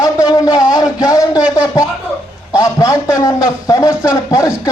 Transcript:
ప్రాంతంలో ఉన్న 6 గ్యారంటీలతో పాటు ఆ ప్రాంతంలో ఉన్న సమస్యలు పరిష్కారం.